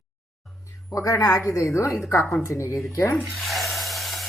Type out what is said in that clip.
ಒಗ್ಗರಣೆ ಆಗಿದೆ ಇದು. ಇದಕ್ಕೆ ಹಾಕ್ಕೊತೀನಿ ಈಗ ಇದಕ್ಕೆ.